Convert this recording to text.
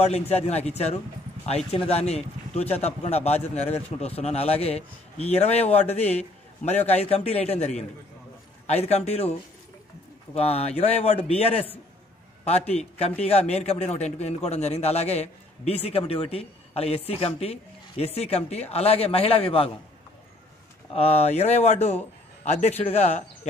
వార్డులు ఇన్ఛార్జ్ నాకు ఇచ్చారు. ఆ ఇచ్చిన దాన్ని తూచా తప్పకుండా బాధ్యత నెరవేర్చుకుంటూ వస్తున్నాను. అలాగే ఈ 20 వార్డుది మరి ఒక 5 కమిటీలు వేయటం జరిగింది. 5 కమిటీలు 20 ward BRS party కమిటీగా మెయిన్ కమిటీని ఒకటి ఎన్నుకోవడం జరిగింది. అలాగే బీసీ కమిటీ ఒకటి, అలాగే ఎస్సీ కమిటీ, అలాగే మహిళా విభాగం. 20 వార్డు అధ్యక్షుడిగా.